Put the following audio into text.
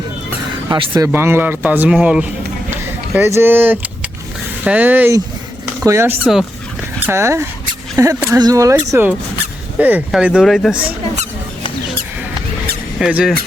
আসছে বাংলার তাজমহল। এই যে, এই কই আসছো? হ্যাঁ, তাজমহল আইছো? এ খালি দৌড়াইতেছ। এই যে।